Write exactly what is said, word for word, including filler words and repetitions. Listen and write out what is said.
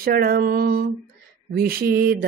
विषीद.